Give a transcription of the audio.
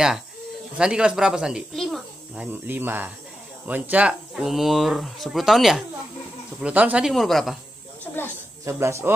Ya. Sandi kelas berapa, Sandi? 5. 5. Monca umur 10 tahun ya? 10 tahun. Sandi umur berapa? 11. 11. Oh.